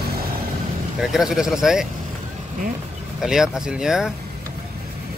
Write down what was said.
Kira-kira sudah selesai. Kita lihat hasilnya.